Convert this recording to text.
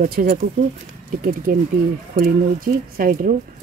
ଗଛ ଯାକକୁ ଟିକେ ଟିକେ ଏମିତି ଖୋଲି ନେଉଛି ସାଇଡ଼ରୁ।